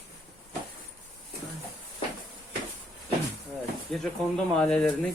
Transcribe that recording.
Evet, gecekondu mahallelerini.